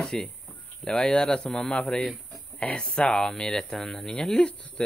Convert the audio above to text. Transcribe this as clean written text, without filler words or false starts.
Sí, le va a ayudar a su mamá a freír. Eso, mire, esta es una niña lista usted.